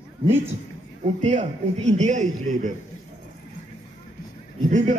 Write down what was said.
Mit und der und in der ich lebe. Ich bin